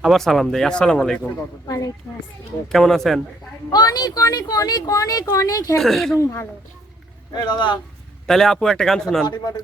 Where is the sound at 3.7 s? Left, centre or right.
Left.